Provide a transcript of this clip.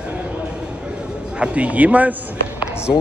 Habt ihr jemals so